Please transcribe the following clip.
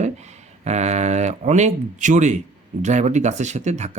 অনেক জোরে ড্রাইভারটি গাছের সাথে ধাক্কা।